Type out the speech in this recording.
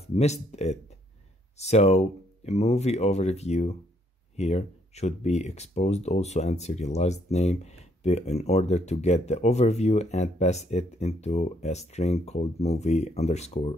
Missed it. So movie overview here should be exposed also and serialized name in order to get the overview and pass it into a string called movie underscore.